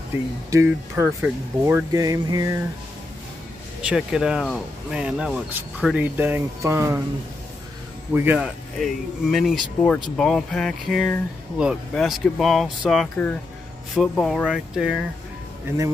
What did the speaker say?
The Dude Perfect board game here. Check it out. Man, that looks pretty dang fun. We got a mini sports ball pack here. Look, basketball, soccer, football right there. And then